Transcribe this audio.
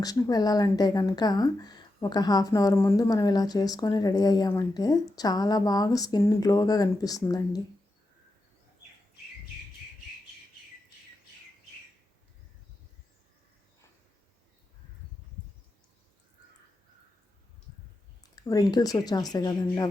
ఫంక్షన్కి వెళ్ళాలంటే కనుక ఒక half an hour ముందు మనం ఇలా చేసుకొని రెడీ అయ్యామంటే చాలా బాగా స్కిన్ గ్లోగా కనిపిస్తుందండి. వ్రింకిల్స్ వచ్చేస్తాయి కదండి.